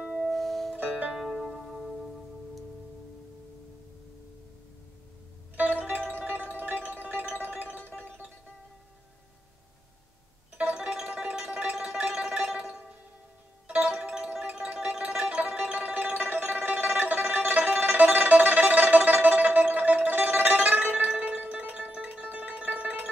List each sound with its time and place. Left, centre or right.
0.0 s music: right
0.3 s music: centre
0.7 s music: right
1.1 s music: centre
1.8 s music: centre
5.6 s music: right
10.6 s music: right
11.1 s music: right
11.3 s music: right
13.7 s music: right